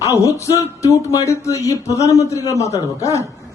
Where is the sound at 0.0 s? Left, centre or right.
Left.